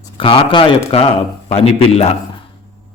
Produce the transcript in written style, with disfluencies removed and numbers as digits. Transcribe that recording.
కాకా యొక్క పనిపిల్ల.